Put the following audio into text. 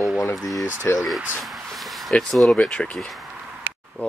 One of these tailgates. It's a little bit tricky. Well,